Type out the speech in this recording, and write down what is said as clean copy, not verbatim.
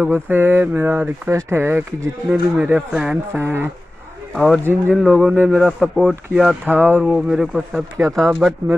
लोगों से मेरा रिक्वेस्ट है कि जितने भी मेरे फ्रेंड्स हैं और जिन जिन लोगों ने मेरा सपोर्ट किया था और वो मेरे को सब किया था, बट मेरे।